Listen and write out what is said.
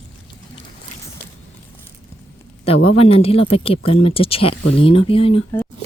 แต่ว่าวันนั้นที่เราไปเก็บกันมันจะแฉะกว่านี้เนาะพี่อ้อยเนาะ